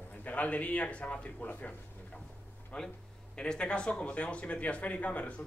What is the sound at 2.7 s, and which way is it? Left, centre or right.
A man's voice, centre.